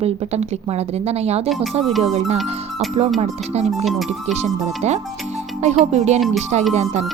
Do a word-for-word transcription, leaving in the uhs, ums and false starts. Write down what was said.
Bell button click ಮಾಡೋದ್ರಿಂದ ನಾನು ಯಾವುದೇ ಹೊಸ ವೀಡಿಯೋಗಳನ್ನ ಅಪ್ಲೋಡ್ ಮಾಡಿದ ತಕ್ಷಣ ನಿಮಗೆ ನೋಟಿಫಿಕೇಷನ್ ಬರುತ್ತೆ. I hope ಈ ವಿಡಿಯೋ ನಿಮ್ಗೆ ಇಷ್ಟ ಆಗಿದೆ ಅಂತ.